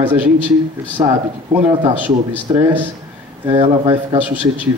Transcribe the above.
Mas a gente sabe que quando ela está sob estresse, ela vai ficar suscetível.